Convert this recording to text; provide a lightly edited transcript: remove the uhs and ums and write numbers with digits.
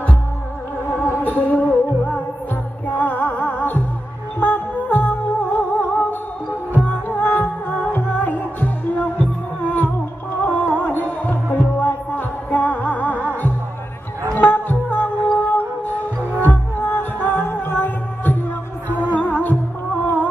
กลัวสักดา มาเผา ลงสาวมอนกลัวสักดา มาเผา ลงสาวมอ